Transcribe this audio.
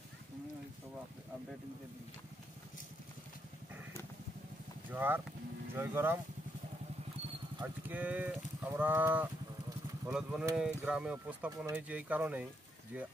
তুমি ওই সব আপডেটিং। জোহার, জয় গরাম। আজকে আমরা হলদবনি গ্রামে উপস্থাপন হয়েছে এই কারণেই যে।